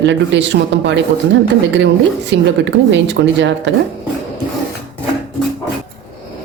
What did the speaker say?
Laddu taste మొత్తం పాడైపోతుంది. అందుకని దగ్గరే ఉండి సిమ్లో పెట్టుకుని వేయించుకోండి జాగ్రత్తగా.